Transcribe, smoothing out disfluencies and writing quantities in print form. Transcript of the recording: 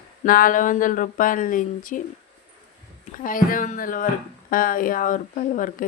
400 రూపాయల నుంచి 500 వరకు, 50 రూపాయల వరకు.